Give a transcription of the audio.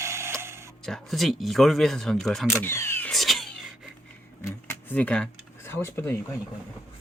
자, 솔직히 이걸 위해서 저는 이걸 산 겁니다. 솔직히. 솔직히 그냥 사고 싶었던 이유가 이거예요.